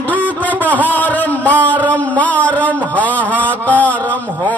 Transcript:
બંદૂક બહારમ મારમ મારમ હાહાકારમ.